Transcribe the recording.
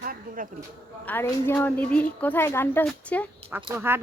আর এই যে আমার দিদি, কোথায় গানটা হচ্ছে? পাকুয়াহাট।